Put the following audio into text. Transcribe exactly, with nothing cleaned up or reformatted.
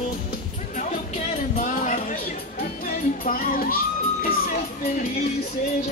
Eu quero é mais, viver em paz e ser feliz, seja.